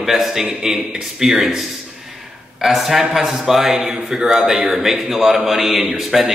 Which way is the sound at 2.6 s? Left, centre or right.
Centre.